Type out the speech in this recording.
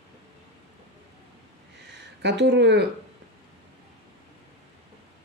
Которую.